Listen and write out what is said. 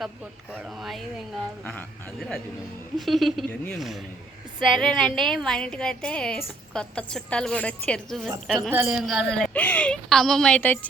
కొట్టుకోవడం అయ్యేం కాదు. అది రాజు, నువ్వు జెన్యున్ నువ్వు. సరేనండి, మా ఇంటికి అయితే కొత్త చుట్టాలు కూడా వచ్చారు, చూపిస్తాను. చుట్టాలు ఏం కాదులే. అమ్మమ్మ అయితే వచ్చి.